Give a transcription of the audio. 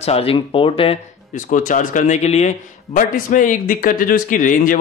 Charging port है इसको charge करने के लिए। बट इसमें एक दिक्कत है, जो इसकी रेंज है।